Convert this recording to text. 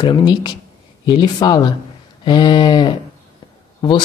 Kramnik, e ele fala: